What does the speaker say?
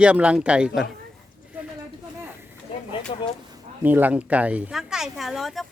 ยี่ยมรังไก่ก่อน นี่รังไก่ รังไก่ค่ะรอเจ้า